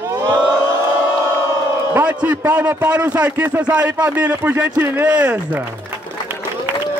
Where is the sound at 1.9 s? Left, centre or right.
Right.